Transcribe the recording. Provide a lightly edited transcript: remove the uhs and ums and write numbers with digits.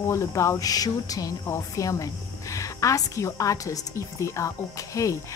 All about shooting or filming. Ask your artist if they are okay.